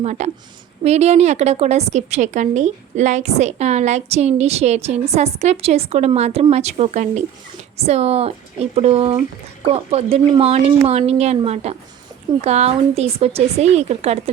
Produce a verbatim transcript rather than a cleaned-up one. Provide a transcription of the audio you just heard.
అనమాట. వీడియోని ఎక్కడ కూడా స్కిప్ చేయకండి. లైక్ లైక్ చేయండి, షేర్ చేయండి, సబ్స్క్రైబ్ చేసుకోవడం మాత్రం మర్చిపోకండి. సో ఇప్పుడు పొద్దున్న మార్నింగ్ మార్నింగే అనమాట. ఇంకా ఆవుని తీసుకొచ్చేసి ఇక్కడ కడుతున్నారు.